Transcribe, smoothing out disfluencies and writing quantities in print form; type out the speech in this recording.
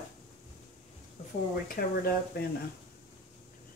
Before we cover it up in a